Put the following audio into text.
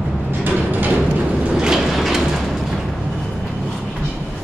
(no speech)